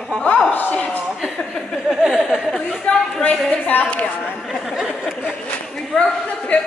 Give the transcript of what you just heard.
Oh, shit. Please don't break the papillon. We broke the pit.